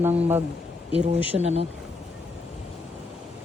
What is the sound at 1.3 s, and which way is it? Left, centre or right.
Speech, right.